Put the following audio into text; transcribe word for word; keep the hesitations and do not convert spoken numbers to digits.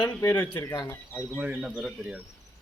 பேர் வச்சிருக்காங்க. அதுக்கு முன்னாடி என்ன பேரோ தெரியாது.